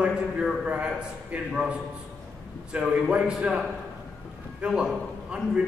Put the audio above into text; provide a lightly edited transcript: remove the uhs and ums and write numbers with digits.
Elected bureaucrats in Brussels. So he wakes up, pillow, 100